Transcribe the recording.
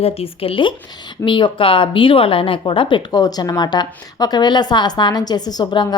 తీసుకెళ్ళి మీ యొక్క బీరువాలైనా కూడా పెట్టుకోవచ్చు అన్నమాట. ఒకవేళ స్నానం చేసి శుభ్రంగా.